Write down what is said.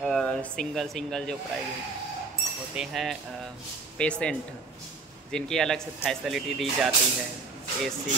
Single single जो private होते हैं पेशेंट, जिनकी अलग से फैसिलिटी दी जाती है, एसी।